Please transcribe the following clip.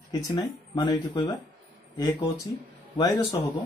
କିଛି ନାହିଁ, ମାନେ ଏଇଠି କହିବା 1 ଅଛି। Y ର ସହଗ।